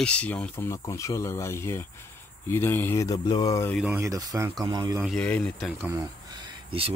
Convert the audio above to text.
AC on from the controller right here. You don't hear the blower, you don't hear the fan come on, you don't hear anything come on. You see?